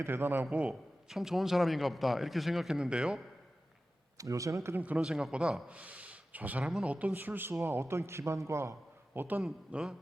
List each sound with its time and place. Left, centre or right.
0.0 s speech: right
0.7 s a man's voice: centre
4.3 s speech: right
4.8 s speech: right
5.0 s a man's voice: centre
5.3 s speech: right
7.1 s a man's voice: right
9.1 s a man's voice: right
9.7 s speech: right